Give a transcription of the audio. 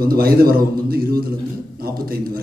வந்து வயது வரம்பு வந்து 20லேருந்து 45 வரை.